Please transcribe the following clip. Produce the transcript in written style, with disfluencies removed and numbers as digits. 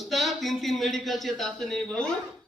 नुसता तीन तीन मेडिकल येत असं नाही भाऊ.